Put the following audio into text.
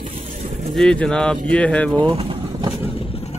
जी जनाब, ये है वो।